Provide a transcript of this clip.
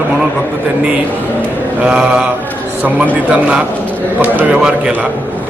म्हणून फक्त त्यांनी संबंधितांना पत्रव्यवहार केला.